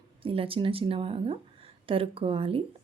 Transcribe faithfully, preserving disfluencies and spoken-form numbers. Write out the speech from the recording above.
ఇలా చిన్న చిన్నగా తరుక్కోవాలి.